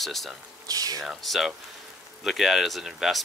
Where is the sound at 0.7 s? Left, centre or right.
Right.